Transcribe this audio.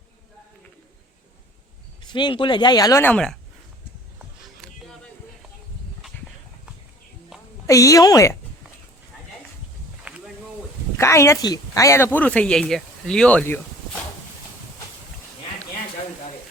Swimming પુલે જાય, હાલો ને હમણાં. ઈ શું હે? કાંઈ નથી, અહીંયા તો પૂરું થઈ જાય છે. લ્યો લ્યો. ક્યાં જવું તારે?